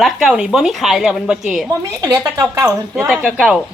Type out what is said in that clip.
หลักเก้านี่บ่มีขายแล้วมันบ่เจ บ่มีเหลือแต่99หั่นตัว เหลือแต่99